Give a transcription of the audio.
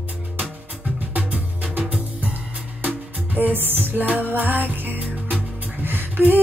This love I can be.